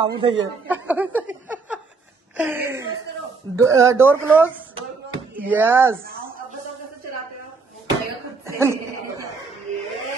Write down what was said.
Door close. Yes. अब बताओ कैसे चलाते हो?